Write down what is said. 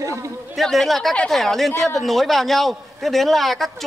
Tiếp đến là các cái thẻ liên tiếp được nối vào nhau. Tiếp đến là các.